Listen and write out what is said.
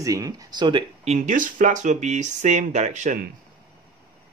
So the induced flux will be same direction.